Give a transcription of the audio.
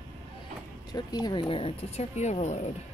Turkey everywhere. It's a turkey overload.